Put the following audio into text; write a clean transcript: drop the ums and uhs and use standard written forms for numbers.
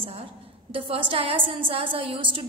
The first IR sensors are used to